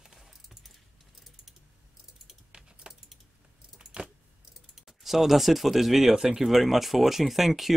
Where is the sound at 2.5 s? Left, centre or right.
Right.